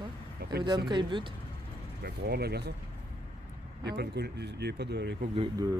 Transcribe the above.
Après, Et dans quel but? Ben, pour avoir de la glace. Il n'y avait pas de, à l'époque de.